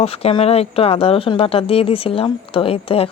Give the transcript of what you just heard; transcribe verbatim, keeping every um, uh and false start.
Of camera একটু আদা রসুন বাটা দিয়ে দিছিলাম। তো এই তো।